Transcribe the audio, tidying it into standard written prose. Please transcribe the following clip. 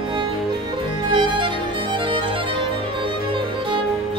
(no speech)